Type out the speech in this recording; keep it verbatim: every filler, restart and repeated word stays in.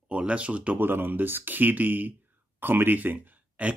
Or let's just double down on this kiddie comedy thing.